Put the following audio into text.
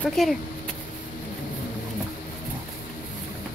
Go get her.